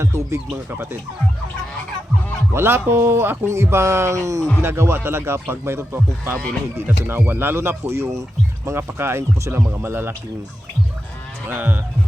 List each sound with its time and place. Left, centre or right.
0.0 s speech: right
2.5 s speech: right
4.6 s speech: right
11.5 s honk: right